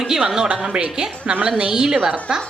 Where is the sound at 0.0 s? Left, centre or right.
Centre.